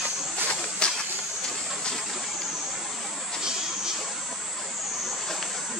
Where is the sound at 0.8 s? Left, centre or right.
Left.